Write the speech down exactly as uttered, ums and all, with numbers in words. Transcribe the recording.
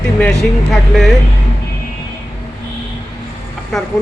Machine থাকলে আপনার কোনো।